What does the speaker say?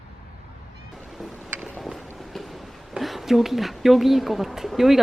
여기야, 여기일 것 같아. 여기가.